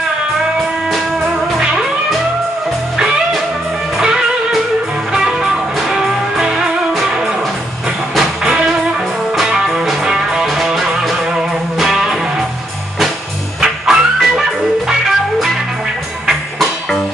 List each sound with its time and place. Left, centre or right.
5.1 s music: centre
9.4 s music: centre
13.6 s music: centre